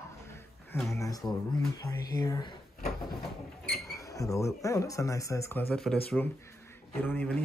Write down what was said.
Have a nice little room right here. Oh, that's a nice size closet for this room. You don't even need